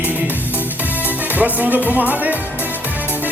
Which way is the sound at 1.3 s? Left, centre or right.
Right.